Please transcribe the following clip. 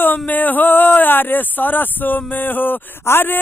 में हो, अरे सरसों में हो, अरे।